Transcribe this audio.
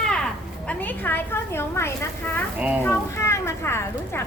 วันนี้ขายข้าวเหนียวใหม่นะคะ เข้าห้างนะคะ รู้จัก